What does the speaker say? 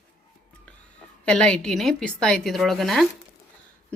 ಎಲ್ಲ ಇಟ್ಟೀನಿ. ಪಿಸ್ತಾ ಐತಿ ಇದ್ರೊಳಗನ.